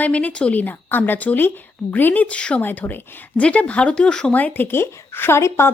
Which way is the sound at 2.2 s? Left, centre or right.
Centre.